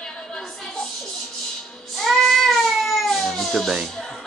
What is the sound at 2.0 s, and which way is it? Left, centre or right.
Cat, centre.